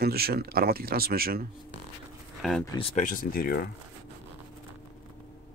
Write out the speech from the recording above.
Condition, automatic transmission, and pretty spacious interior.